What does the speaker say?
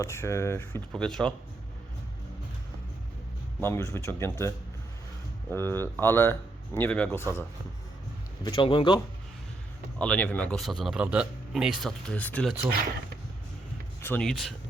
Filtr powietrza. Mam już wyciągnięty, ale nie wiem, jak go wsadzę. Wyciągłem go, ale nie wiem, jak go wsadzę, naprawdę. Miejsca tutaj jest tyle co nic.